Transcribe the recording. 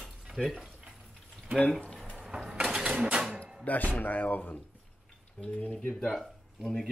Okay. Then dash in the oven. And then you're gonna give that.